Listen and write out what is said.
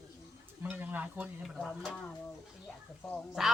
มันยังหลายคนอีกได้บ่ เรามาเรียกกระฟอง